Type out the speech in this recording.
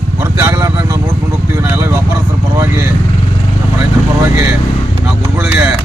ಕೊರತೆ ಆಗಲಾರ್ದಾಗ ನಾವು ನೋಡ್ಕೊಂಡು ಹೋಗ್ತೀವಿ. ನಾವೆಲ್ಲ ವ್ಯಾಪಾರಸ್ಥರ ಪರವಾಗಿ, ನಮ್ಮ ರೈತರ ಪರವಾಗಿ ನಾವು ಗುರುಗಳಿಗೆ.